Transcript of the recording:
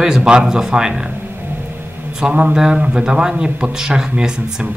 To jest bardzo fajne. Commander, wydawanie po 3 miesięcy.